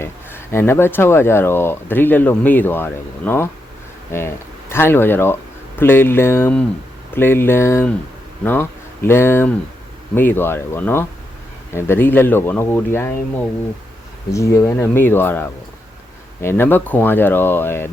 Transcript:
နံပါတ်6ကကြတော့သတိလက်လွတ်မေ့သွားတယ်ပေါ့နော်။ထိုင်းလိုကကြတော့ เผลอลืม เผลอลืม နော် ลืม မေ့သွားတယ်ပေါ့နော်။သတိလက်လွတ်ပေါ့နော်ကိုဒီတိုင်းမဟုတ်ဘူးရည်ရွယ်ပဲနဲ့မေ့သွားတာပေါ့။နံပါတ်9ကကြတော့။